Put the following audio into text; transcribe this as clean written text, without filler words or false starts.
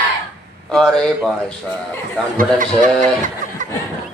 अरे भाई साहब, कॉन्फिडेंस है।